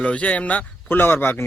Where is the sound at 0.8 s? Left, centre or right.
Left.